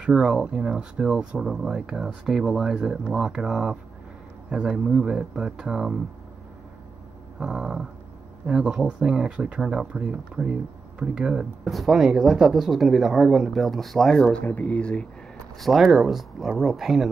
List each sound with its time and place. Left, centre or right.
0.0 s speech: centre
7.3 s speech: centre
11.7 s speech: centre
14.1 s speech: centre
14.4 s speech: left
15.6 s speech: centre